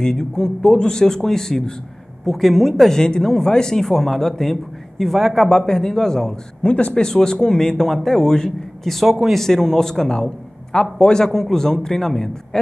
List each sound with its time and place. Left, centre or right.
0.0 s speech: centre
5.5 s a man's voice: centre